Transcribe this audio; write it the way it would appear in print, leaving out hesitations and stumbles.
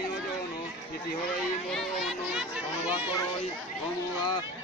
ଜନ ନୀତି ହରଇ ମୋର ଅନ୍ନ ଅମବା କରଇ ଅମବା।